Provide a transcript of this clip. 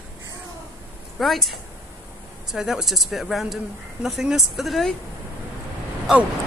Right, so that was just a bit of random nothingness for the day. Oh,